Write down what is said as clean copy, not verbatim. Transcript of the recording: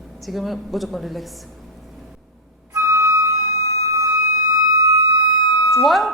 지금은 무조건 relax. 좋아요?